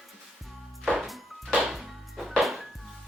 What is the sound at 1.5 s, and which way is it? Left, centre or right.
Music, centre.